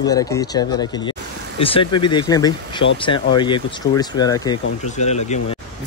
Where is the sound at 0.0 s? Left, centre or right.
Centre.